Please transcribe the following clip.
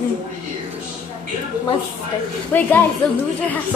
My sister. Wait, guys, the loser has.